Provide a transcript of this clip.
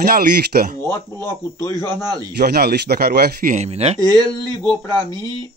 Jornalista. Um ótimo locutor e jornalista. Jornalista da Caruá FM, né? Ele ligou para mim.